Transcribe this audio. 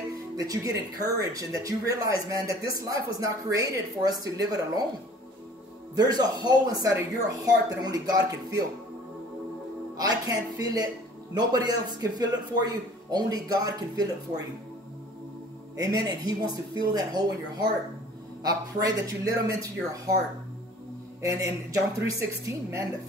That you get encouraged and that you realize, man, that this life was not created for us to live it alone. There's a hole inside of your heart that only God can fill. I can't fill it. Nobody else can fill it for you. Only God can fill it for you. Amen. And He wants to fill that hole in your heart. I pray that you let Him into your heart. And in John 3:16, man,